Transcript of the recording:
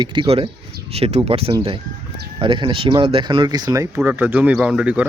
বিক্রি করে সে 2% দেয়। আর এখানে সীমানা দেখানোর কিছু নাই, পুরোটা জমি বাউন্ডারি করা।